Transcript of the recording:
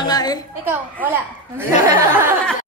Nga eh. Ikaw, wala.